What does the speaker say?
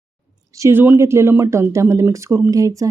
शिजवून घेतलेलं मटण त्यामध्ये मिक्स करून घ्यायचं.